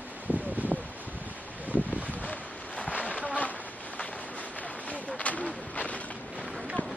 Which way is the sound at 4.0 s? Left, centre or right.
Left.